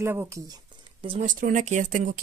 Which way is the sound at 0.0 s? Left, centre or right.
Right.